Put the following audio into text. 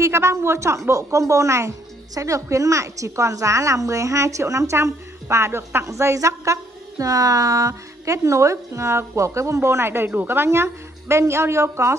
Khi các bác mua chọn bộ combo này sẽ được khuyến mại chỉ còn giá là 12.500.000 và được tặng dây rắc các kết nối của cái combo này đầy đủ các bác nhé. Bên Nghĩa Audio có.